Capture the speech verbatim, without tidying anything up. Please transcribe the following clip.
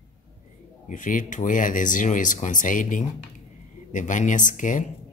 You read to where the zero is coinciding the vernier scale.